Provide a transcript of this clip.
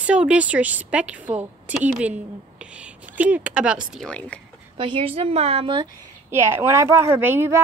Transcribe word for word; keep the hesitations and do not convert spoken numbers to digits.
So disrespectful to even think about stealing. But here's the mama. Yeah, when I brought her baby back.